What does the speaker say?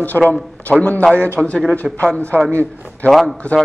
처럼 젊은 나이에 전 세계를 재판 사람이 대왕, 그 사람.